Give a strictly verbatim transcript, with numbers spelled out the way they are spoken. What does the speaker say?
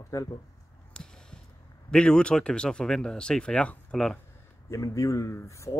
Knald på. Hvilke udtryk kan vi så forvente at se fra jer på lørdag? Jamen, vi vil.